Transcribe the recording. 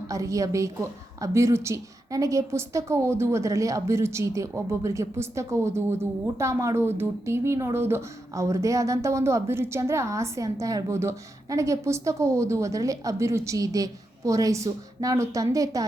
ಅರಿಯಬೇಕು. ಅಭಿರುಚಿ. ನನಗೆ ಪುಸ್ತಕ ಓದುವುದರಲ್ಲಿ ಅಭಿರುಚಿ ಇದೆ. ಒಬ್ಬೊಬ್ಬರಿಗೆ ಪುಸ್ತಕ ಓದುವುದು, ಊಟ ಮಾಡುವುದು, TV ನೋಡೋದು ಅವ್ರದ್ದೇ ಆದಂಥ ಒಂದು ಅಭಿರುಚಿ ಅಂದರೆ ಆಸೆ ಅಂತ ಹೇಳ್ಬೋದು. ನನಗೆ ಪುಸ್ತಕ ಓದುವುದರಲ್ಲಿ ಅಭಿರುಚಿ ಇದೆ. ಪೂರೈಸು. ನಾನು ತಂದೆ ತಾಯಿ.